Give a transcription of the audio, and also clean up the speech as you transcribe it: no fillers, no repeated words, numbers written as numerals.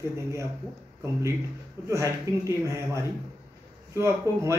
देंगे आपको कंप्लीट। और जो हेल्पिंग टीम है हमारी, जो आपको हमारी।